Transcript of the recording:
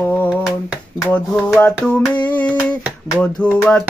বধুয়া তুমি, বধুয়া।